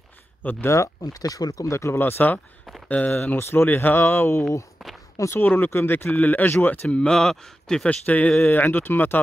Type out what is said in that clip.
غدا ونكتشفوا لكم ذاك البلاصة، نوصلوا ليها ونصوروا لكم ذاك الأجواء تما كيفاش عنده تما.